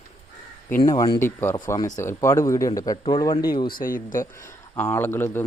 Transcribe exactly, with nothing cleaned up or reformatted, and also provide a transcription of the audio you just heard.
പിന്നെ വണ്ടി പെർഫോമൻസ് ഒരുപാട് വീഡിയോ ഉണ്ട്. പെട്രോൾ വണ്ടി യൂസ് ചെയ്ത ആളുകൾ ഇത്.